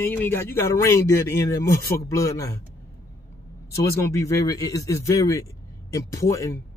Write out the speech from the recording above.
You got a reindeer at the end of that motherfucking bloodline. So it's gonna be it's very important.